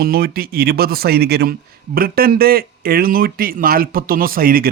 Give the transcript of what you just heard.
320 സൈനികരും ബ്രിട്ടന്റെ 741 സൈനികരും.